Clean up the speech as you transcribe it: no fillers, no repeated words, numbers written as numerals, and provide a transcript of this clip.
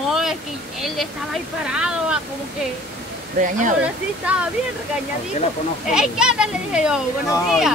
No, es que él estaba ahí parado, como que regañado. Ahora sí estaba bien regañadito. La conozco. Ey, ¿qué onda? Le dije yo, buenos días.